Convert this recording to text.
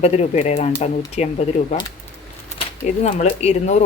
രൂപയുടേതാണ് കേട്ടോ, 180 രൂപ. ഇത് നമ്മൾ 200.